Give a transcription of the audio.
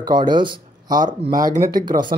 Recorders are magnetic resonance.